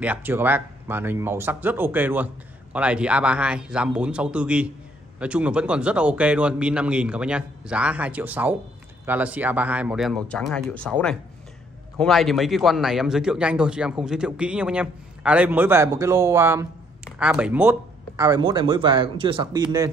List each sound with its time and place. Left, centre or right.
0.0 s a man's voice: centre